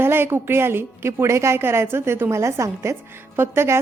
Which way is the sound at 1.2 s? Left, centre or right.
Right.